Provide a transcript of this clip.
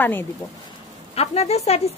বানিয়ে দিব। আপনাদের।